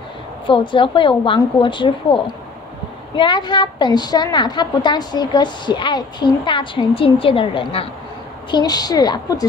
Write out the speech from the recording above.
否则会有亡国之祸。原来他本身啊，他不但是一个喜爱听大乘境界的人啊，听事啊，不只。